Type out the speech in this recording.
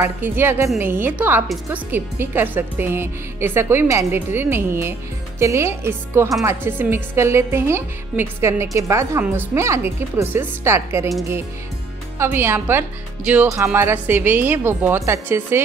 Add कीजिए, अगर नहीं है तो आप इसको स्किप भी कर सकते हैं, ऐसा कोई मैंडेटरी नहीं है। चलिए इसको हम अच्छे से मिक्स कर लेते हैं। मिक्स करने के बाद हम उसमें आगे की प्रोसेस स्टार्ट करेंगे। अब यहाँ पर जो हमारा सेवई है वो बहुत अच्छे से